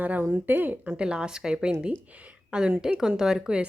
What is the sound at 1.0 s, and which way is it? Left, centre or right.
Speech, centre.